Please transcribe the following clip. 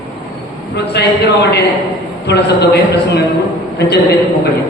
પ્રોત્સાહિત કરવા માટે થોડા શબ્દો કહે પ્રસંગ અનુકૂળ કંચનબેન મોકલિયા.